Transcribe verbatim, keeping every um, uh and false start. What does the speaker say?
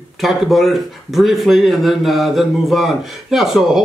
Talk about it briefly and then uh, then move on. Yeah, so a whole